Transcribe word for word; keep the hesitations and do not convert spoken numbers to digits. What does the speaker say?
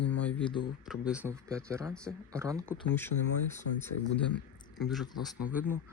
Знімаю відео приблизно в п'ятій ранці, ранку, тому що немає сонця і буде дуже класно видно.